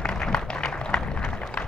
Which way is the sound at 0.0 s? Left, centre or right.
Centre.